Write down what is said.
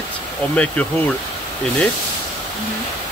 Or make a hole in it.